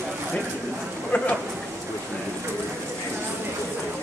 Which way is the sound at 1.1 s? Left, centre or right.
Centre.